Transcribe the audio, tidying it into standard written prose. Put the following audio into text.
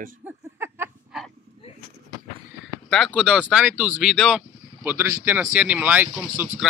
Tako da ostanite uz video, podržite nas jednim lajkom, subscribe.